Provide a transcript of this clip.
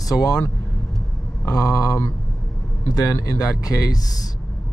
So on, then in that case,